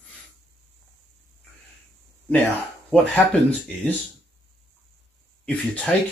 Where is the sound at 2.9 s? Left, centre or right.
Centre.